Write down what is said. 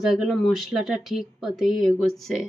বোঝা গেল মশলাটা ঠিক পথেই এগোচ্ছে।